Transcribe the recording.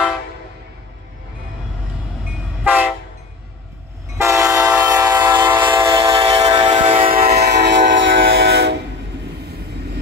(no speech)